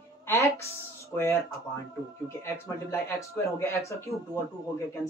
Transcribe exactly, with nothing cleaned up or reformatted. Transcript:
X square upon two, क्योंकि x multiply x square हो गया एक्स का क्यूब, टू और टू हो गया कैंसिल।